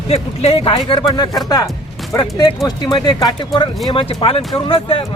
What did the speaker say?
ते कुठल्याही घाई गडबड न करता प्रत्येक गोष्टीमध्ये काटेकोर नियमांचे पालन करूनच त्या.